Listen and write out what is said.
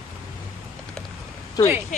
Three.